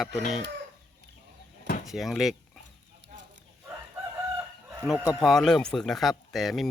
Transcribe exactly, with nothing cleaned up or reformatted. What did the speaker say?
ตัวนี้ เสียงเล็ก นกก็พอเริ่มฝึกนะครับ แต่ไม่มี